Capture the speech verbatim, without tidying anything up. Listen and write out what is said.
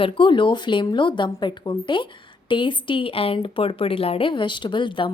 వరకు లో ఫ్లేమ్లో దమ్ పెట్టుకుంటే టేస్టీ అండ్ పొడి పొడిలాడే వెజిటబుల్ దమ్.